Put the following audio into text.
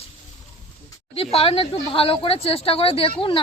যদি পারেন একটু ভালো করে চেষ্টা করে দেখুন।